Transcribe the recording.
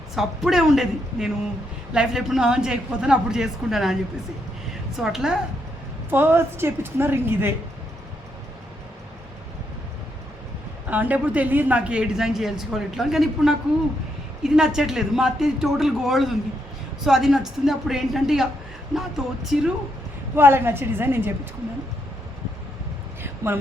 So అప్పుడే ఉండేది, నేను లైఫ్లో ఎప్పుడు ఎర్న్ చేయకపోతాను, అప్పుడు చేసుకుంటాను అని చెప్పేసి. సో అట్లా ఫస్ట్ చేయించుకున్న రింగ్ ఇదే. అంటే ఇప్పుడు తెలియదు నాకు ఏ డిజైన్ చేయాల్సుకోవాలి ఎట్లా, కానీ ఇప్పుడు నాకు ఇది నచ్చట్లేదు. మా అత్త టోటల్ గోల్డ్ ఉంది, సో అది నచ్చుతుంది. అప్పుడు ఏంటంటే ఇక నాతో వచ్చిర్రు, వాళ్ళకి నచ్చే డిజైన్ నేను చేయించుకున్నాను. మనం.